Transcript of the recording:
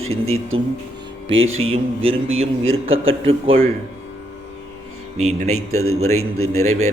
சிந்தித்தும் பேசியும் விரும்பியும் இருக்க கற்றுக்கொள். நீ நினைத்தது விரைந்து நிறைவேற.